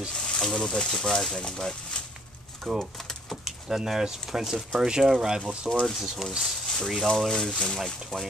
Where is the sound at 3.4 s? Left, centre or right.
Centre.